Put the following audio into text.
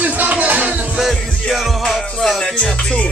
Baby, the ghetto heartthrob, get into it.